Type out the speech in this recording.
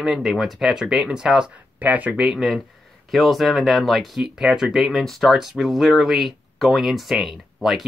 They went to Patrick Bateman's house. Patrick Bateman kills him, and then like Patrick Bateman starts literally going insane. Like,